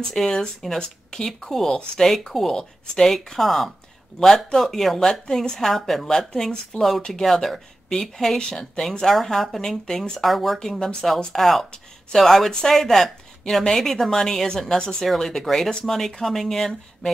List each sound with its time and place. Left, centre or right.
0.1 s a woman's voice: centre
5.7 s speech: centre
6.0 s a woman's voice: centre
10.2 s speech: centre
10.6 s a woman's voice: centre
14.8 s speech: centre
15.0 s a woman's voice: centre